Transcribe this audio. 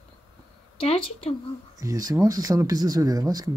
Gerçekten baba. Yiyesin varsa sana pizza söyleyelim aşkım.